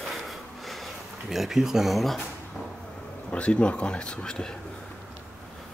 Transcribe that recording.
VIP-Räume, oder? Aber das sieht man doch gar nicht so richtig.